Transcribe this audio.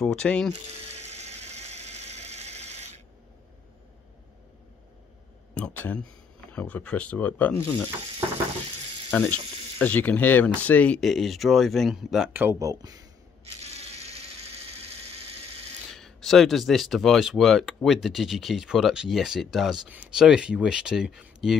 14. Not 10. Hope I pressed the right buttons, isn't it? And it's, as you can hear and see, it is driving that cobalt. So does this device work with the DigiKeys products? Yes, it does. So if you wish to, you